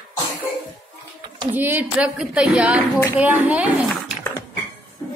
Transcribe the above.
ये ट्रक तैयार हो गया है।